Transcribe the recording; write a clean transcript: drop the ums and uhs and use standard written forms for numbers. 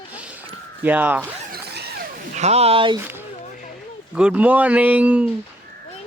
Yeah, hi, good morning.